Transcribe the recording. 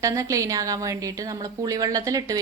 പെട്ടെന്ന് ക്ലീൻ ആകാൻ വേണ്ടിയിട്ട് നമ്മൾ പുളിവെള്ളത്തിലിട്ട്.